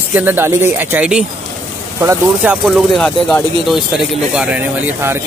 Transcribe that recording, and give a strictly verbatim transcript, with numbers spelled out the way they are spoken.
इसके अंदर डाली गई H I D. थोड़ा दूर से आपको लुक दिखाते हैं गाड़ी की, तो इस तरह की लुक आ रहने वाली है थार की।